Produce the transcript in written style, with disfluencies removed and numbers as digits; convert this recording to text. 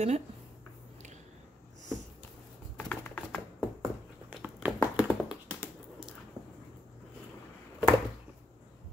In it.